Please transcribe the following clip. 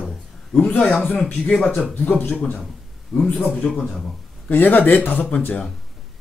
음수와 양수는 비교해봤자 누가 무조건 작아? 음수가 무조건 작아. 그러니까 얘가 넷 다섯 번째야.